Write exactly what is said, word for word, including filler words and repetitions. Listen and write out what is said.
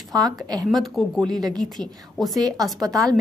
अशफाक अहमद को गोली लगी थी, उसे अस्पताल में।